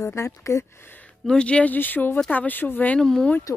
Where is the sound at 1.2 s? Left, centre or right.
Centre; by 3.0 s left.